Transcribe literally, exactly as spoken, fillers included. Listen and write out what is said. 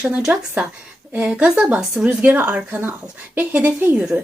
Yaşanacaksa e, gaza bas, rüzgarı arkana al ve hedefe yürü.